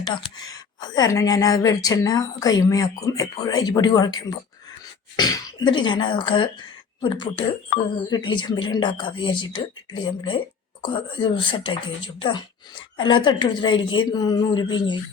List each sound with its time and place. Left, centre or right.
0.0 s a woman's voice: centre